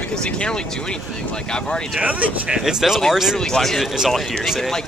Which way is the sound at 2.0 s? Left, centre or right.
Right.